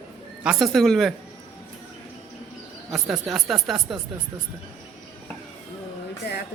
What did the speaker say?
আস্তে আস্তে খুলবে, আস্তে আস্তে আস্তে আস্তে আস্তে আস্তে আস্তে আস্তে। এটা।